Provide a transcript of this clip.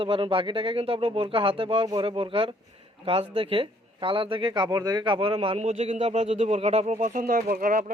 পারেন। বাকি টাকা কিন্তু আপনার বোরকা হাতে পাওয়ার পরে বোরকার কাজ দেখে, কালার দেখে, কাপড় দেখে, কাপড়ের মান বুঝে কিন্তু আপনার যদি বোরকাটা আপনার পছন্দ হয়, বোরকাটা আপনার।